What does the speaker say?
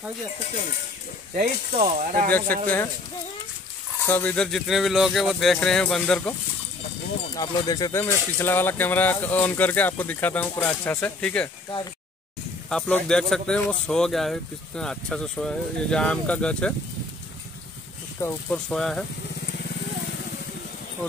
ये देख सकते हैं सब इधर जितने भी लोग हैं वो देख रहे हैं बंदर को। आप लोग देख सकते हैं, मैं पिछला वाला कैमरा ऑन करके आपको दिखाता हूँ पूरा अच्छा से, ठीक है। आप लोग देख सकते हैं वो सो गया है, कितना अच्छा से सोया है। ये जो आम का गाछ है उसका ऊपर सोया है। और